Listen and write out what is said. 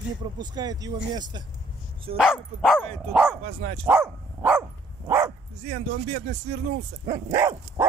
Не пропускает его место. Все время подбегает туда, обозначит. Зенда, он бедный свернулся.